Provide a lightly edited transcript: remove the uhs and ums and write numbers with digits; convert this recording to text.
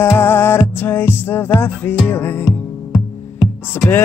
Had a taste of that feeling. It's a bit.